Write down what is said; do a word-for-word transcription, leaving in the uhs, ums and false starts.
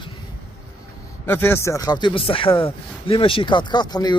ما فيها السعر خاوتي، بصح اللي ماشي quatre quatre راني.